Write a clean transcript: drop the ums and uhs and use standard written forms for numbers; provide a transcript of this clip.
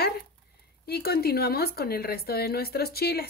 Y continuamos con el resto de nuestros chiles.